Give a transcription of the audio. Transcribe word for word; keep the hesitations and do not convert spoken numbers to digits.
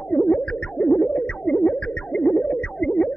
(no speech)